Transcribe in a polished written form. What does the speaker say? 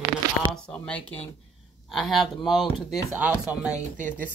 And I'm also making, I have the mold to this. I also made this. This